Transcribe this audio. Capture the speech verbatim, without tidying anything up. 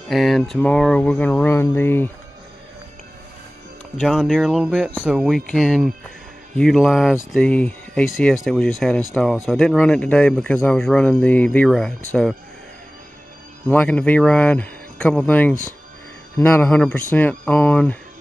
And tomorrow we're gonna run the John Deere a little bit so we can utilize the A C S that we just had installed. So I didn't run it today because I was running the V-Ride. So I'm liking the V-Ride. A couple things not a hundred percent on.